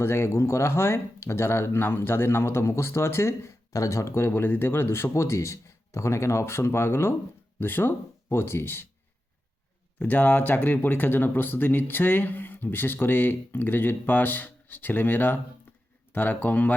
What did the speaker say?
জায়গায় গুণ করা হয়, যাদের নামতা মুখস্থ আছে তারা ঝট করে বলে দিতে পারে 225। তখন এখানে অপশন পাওয়া গেল 225। যারা চাকরির পরীক্ষার জন্য প্রস্তুতি নিচ্ছে, বিশেষ করে গ্র্যাজুয়েট পাস ছেলেমেয়েরা, তারা কম্বাইন।